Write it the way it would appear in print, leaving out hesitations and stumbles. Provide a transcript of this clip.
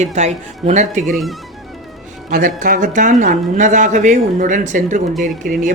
தாய் உணர்த்துகிறேன். அதற்காகத்தான் நான் முன்னதாகவே உன்னுடன் சென்று கொண்டிருக்கிறேன்.